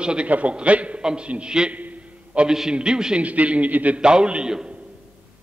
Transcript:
Så det kan få greb om sin sjæl og ved sin livsindstilling i det daglige.